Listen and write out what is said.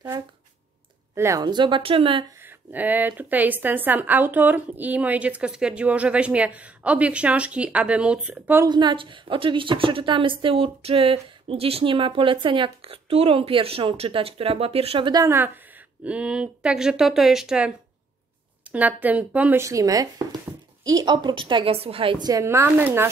Tak? Leon. Zobaczymy. Tutaj jest ten sam autor i moje dziecko stwierdziło, że weźmie obie książki, aby móc porównać. Oczywiście przeczytamy z tyłu, czy gdzieś nie ma polecenia, którą pierwszą czytać, która była pierwsza wydana. Także to jeszcze nad tym pomyślimy. I oprócz tego, słuchajcie, mamy